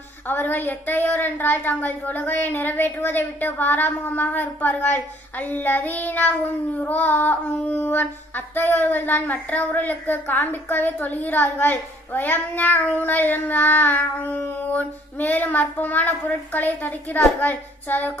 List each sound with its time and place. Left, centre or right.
0.3 s a woman's voice: left